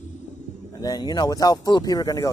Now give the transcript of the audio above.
And then, you know, without food, people are going to go